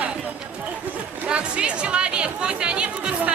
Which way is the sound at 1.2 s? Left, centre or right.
Centre.